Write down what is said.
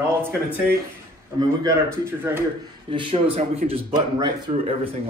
All it's gonna take, I mean, we've got our teachers right here. It just shows how we can just button right through everything.